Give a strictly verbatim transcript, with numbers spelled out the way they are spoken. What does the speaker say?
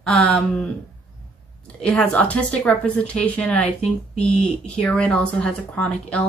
Um, it has autistic representation, and I think the heroine also has a chronic illness.